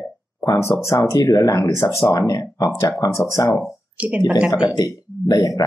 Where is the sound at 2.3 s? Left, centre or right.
Left.